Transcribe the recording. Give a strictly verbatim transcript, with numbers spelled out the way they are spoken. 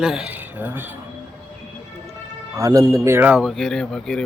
आनंद मेळा वगैरे वगैरे.